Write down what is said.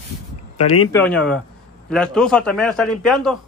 Está limpio, doña. ¿La estufa también está limpiando?